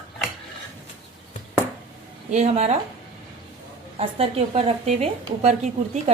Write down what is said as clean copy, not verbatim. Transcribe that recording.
ये हमारा अस्तर के ऊपर रखते हुए ऊपर की कुर्ती।